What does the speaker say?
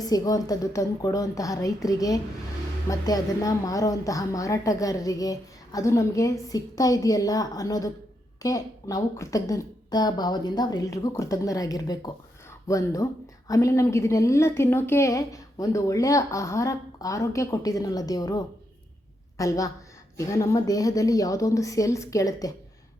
ಸಿಗೋವಂಥದ್ದು ತಂದು ಕೊಡೋವಂತಹ ರೈತರಿಗೆ ಮತ್ತು ಅದನ್ನು ಮಾರುವಂತಹ ಮಾರಾಟಗಾರರಿಗೆ, ಅದು ನಮಗೆ ಸಿಗ್ತಾ ಇದೆಯಲ್ಲ ಅನ್ನೋದಕ್ಕೆ ನಾವು ಕೃತಜ್ಞತಾ ಭಾವದಿಂದ ಅವರೆಲ್ರಿಗೂ ಕೃತಜ್ಞರಾಗಿರಬೇಕು ಒಂದು. ಆಮೇಲೆ ನಮ್ಗೆ ಇದನ್ನೆಲ್ಲ ತಿನ್ನೋಕ್ಕೆ ಒಂದು ಒಳ್ಳೆಯ ಆಹಾರ, ಆರೋಗ್ಯ ಕೊಟ್ಟಿದ್ದಾನಲ್ಲ ದೇವರು, ಅಲ್ವಾ? ಈಗ ನಮ್ಮ ದೇಹದಲ್ಲಿ ಯಾವುದೋ ಒಂದು ಸೆಲ್ಸ್ ಕೇಳುತ್ತೆ.